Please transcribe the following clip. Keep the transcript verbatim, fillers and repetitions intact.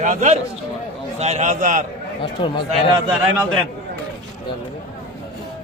হাজার, চার হাজার, চার হাজার, আই মাল দেন।